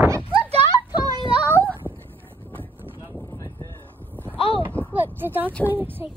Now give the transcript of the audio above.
It's a dog toy though. Oh, look, the dog toy looks like.